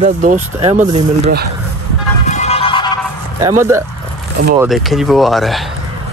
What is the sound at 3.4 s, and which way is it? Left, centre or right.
Speech, centre.